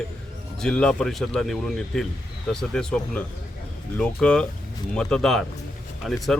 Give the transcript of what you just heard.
जिल्हा परिषदला निवडून येतील, तसं ते स्वप्न लोक, मतदार आणि सर्व.